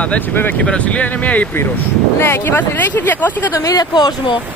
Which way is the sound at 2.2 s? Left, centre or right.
Left.